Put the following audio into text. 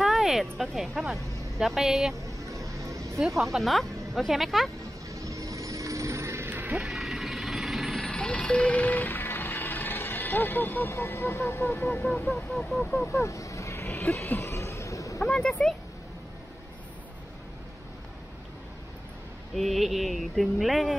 Tired. โอเค come on. เดี๋ยวไปซื้อของก่อนเนาะ โอเคไหมคะ Thank you. Go, go, go, go, go, go, go, go, go, go, go, go, go. Come on, Jessie. เอถึงแล้